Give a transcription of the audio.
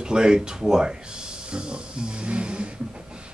Played twice.